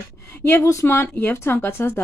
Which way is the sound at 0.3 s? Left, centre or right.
Left.